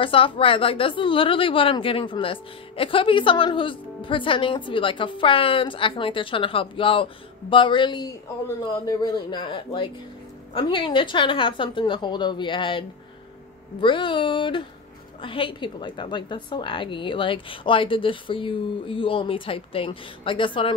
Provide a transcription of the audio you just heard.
First off, right, like this is literally what I'm getting from this. It could be someone who's pretending to be like a friend, acting like they're trying to help you out, but really, all in all, they're really not. Like, I'm hearing they're trying to have something to hold over your head. Rude. I hate people like that. Like, that's so aggy. Like, oh, I did this for you, you owe me type thing. Like, that's what I'm